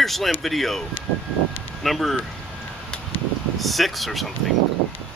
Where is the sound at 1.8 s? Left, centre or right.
Centre.